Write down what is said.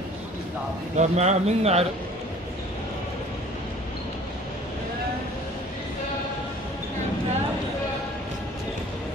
طب مع مين؟